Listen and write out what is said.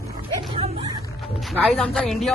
Guys, आमचा India.